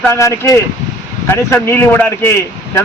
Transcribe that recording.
రైతాంగానికి కనీసం నీళ్ళు ఇవ్వడానికి.